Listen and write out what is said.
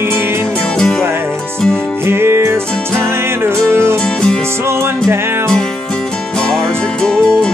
In your glass. Here's to turning up and slowing down. Cars that go.